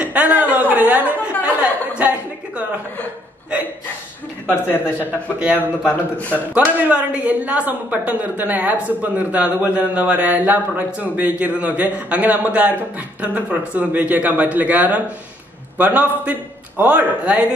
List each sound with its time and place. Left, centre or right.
0.0 s a woman's voice: centre
4.5 s a man's voice: left
4.9 s a woman's voice: centre
5.9 s a man's voice: left
6.5 s a woman's voice: centre